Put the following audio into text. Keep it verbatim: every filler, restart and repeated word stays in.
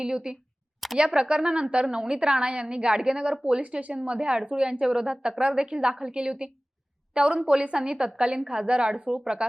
दिली होती. या प्रकरणानंतर नवनीत राणा यांनी गाडगेनगर पोलीस स्टेशनमध्ये अडसूळ यांच्या विरोधात तक्रार देखील दाखल केली होती. त्यावरून पोलिसांनी तत्कालीन खासदार अडसूळ, प्रकाश.